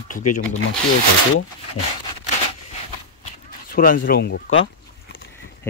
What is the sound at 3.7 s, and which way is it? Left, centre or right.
Speech, left.